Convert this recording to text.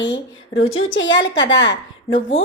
రుజువు చేయాలి కదా. నువ్వు.